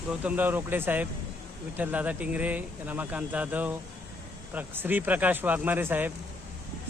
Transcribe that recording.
Gautamrao Rokade Saheb, विठ्ठलदादा Tingre, Ramakant Jadhav, Shri Prakash Waghmare Saheb.